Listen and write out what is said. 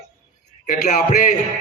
એટલે આપણે.